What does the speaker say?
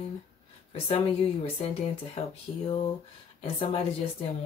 For some of you, you were sent in to help heal, and somebody just didn't